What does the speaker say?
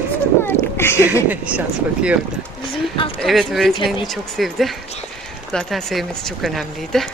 Şans bakıyor orada. Bizim alt Evet, öğretmenini çok sevdi. Zaten sevmesi çok önemliydi.